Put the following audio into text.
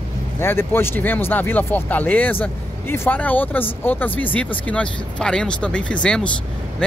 Né? Depois estivemos na Vila Fortaleza e fora outras visitas que nós faremos também, fizemos, né?